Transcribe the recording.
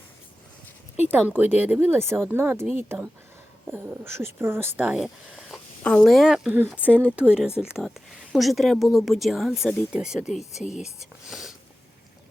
І там, коли я дивилася, одна, дві, там щось проростає. Але це не той результат. Може, треба було бодіан садити, ось, дивіться, є.